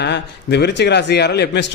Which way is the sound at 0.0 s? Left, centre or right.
Left.